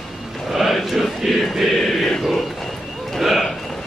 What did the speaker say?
Альчевских берегов. Да.